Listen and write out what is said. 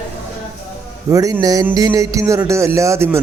ഇവിടെ ഈ 1980 എന്ന് പറഞ്ഞിട്ട് എല്ലാ ഇതിനും.